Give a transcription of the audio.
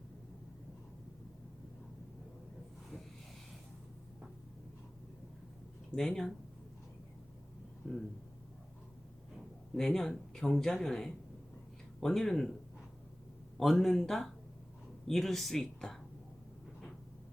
내년. 내년 경자년에 언니는 얻는다, 이룰 수 있다.